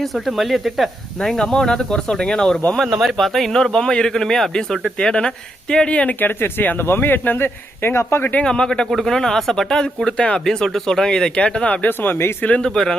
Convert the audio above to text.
சொல்லிட்டு மல்லியை திட்ட, நான் எங்க அம்மாவை குறை சொல்றீங்க, நான் ஒரு பொம்மை இந்த மாதிரி பார்த்தா இன்னொரு பொம்மை இருக்கணுமே அப்படின்னு சொல்லிட்டு தேடினேன், தேடி எனக்கு கிடைச்சிருச்சு. அந்த பொம்மையை எட்டுன்னு வந்து எங்க அப்பா கிட்டே எங்க அம்மா கிட்ட கொடுக்கணும்னு ஆசைப்பட்டேன், அது கொடுத்தேன் அப்படின்னு சொல்லிட்டு சொல்றாங்க. இதை கேட்டதான் அப்படியே சும்மா மெய் சிலிர்ந்து போயிடுறாங்க.